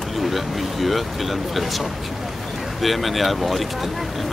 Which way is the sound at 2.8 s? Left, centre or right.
Centre.